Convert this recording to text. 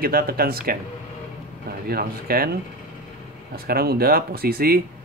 Kita tekan scan. Nah, ini langsung scan. Nah, sekarang udah posisi.